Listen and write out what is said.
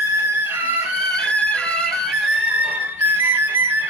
(no speech)